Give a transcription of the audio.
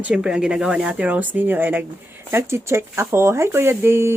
Siyempre, ang ginagawa ni Ate Rose ninyo ay nag-check ako. Hi, Kuya Dave!